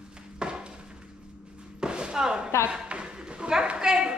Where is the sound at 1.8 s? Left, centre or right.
Right.